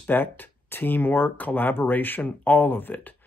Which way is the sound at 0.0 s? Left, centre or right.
Left.